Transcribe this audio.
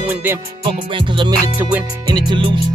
And them. Fuck around cause I'm in it to win, in it to lose.